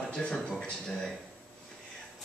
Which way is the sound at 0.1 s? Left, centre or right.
Centre.